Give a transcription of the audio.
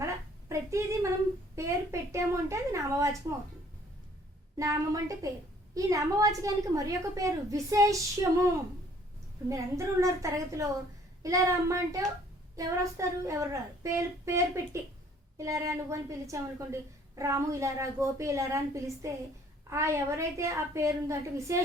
అలా ప్రతిదీ మనం పేరు పెట్టాము అంటే అది నామవాచకం అవుతుంది. నామం అంటే పేరు. ఈ నామవాచకానికి మరి ఒక పేరు విశేష్యము. మీరు అందరూ ఉన్నారు తరగతిలో, ఇలా రమ్మ అంటే ఎవరు వస్తారు? ఎవరు రారు. పేరు పెట్టి ఇలా రా నువ్వు అని పిలిచామనుకోండి, రాము ఇలా రా, గోపి ఇలా రా అని పిలిస్తే ఆ ఎవరైతే ఆ పేరుందో అంటే విశేష.